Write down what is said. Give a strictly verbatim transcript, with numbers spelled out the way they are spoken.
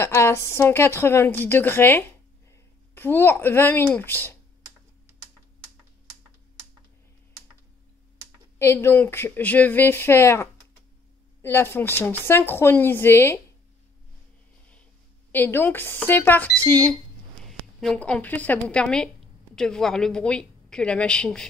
À cent quatre-vingt-dix degrés pour vingt minutes. Et donc, je vais faire la fonction synchronisée. Et donc, c'est parti. Donc, en plus, ça vous permet de voir le bruit que la machine fait.